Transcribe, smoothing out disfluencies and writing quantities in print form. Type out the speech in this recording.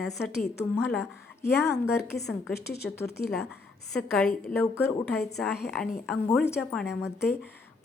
साठी तुम्हाला या अंगारकी संकष्टी चतुर्थीला सकाळी लवकर उठायचं आहे आणि आंघोळीच्या पाण्यामध्ये.